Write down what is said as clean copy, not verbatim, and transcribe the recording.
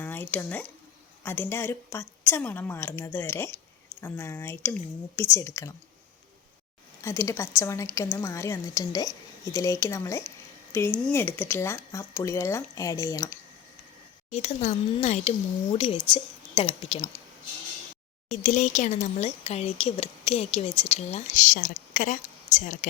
നന്നായിട്ടൊന്ന് അതിന്റെ ആ ഒരു പച്ച മണം മാറുന്നത് വരെ നന്നായിട്ട് മൂപ്പിച്ചെടുക്കണം. അതിന്റെ പച്ചമണമൊക്കെ ഒന്ന് മാറി വന്നിട്ടുണ്ട്. ഇതിലേക്ക് നമ്മൾ പിഴിഞ്ഞെടുത്തിട്ടുള്ള ആ പുളിവെള്ളം ആഡ് ചെയ്യണം. ഇത് നന്നായിട്ട് മൂടി വെച്ച് തിളപ്പിക്കണം. ഇതിലേക്കാണ് നമ്മൾ കഴുകി വൃത്തിയാക്കി വെച്ചിട്ടുള്ള ശർക്കര ചേർക്കേണ്ടത്.